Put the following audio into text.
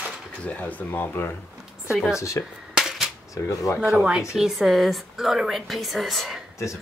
Because it has the Marbler sponsorship. So we've got the right a lot of white pieces, a lot of red pieces.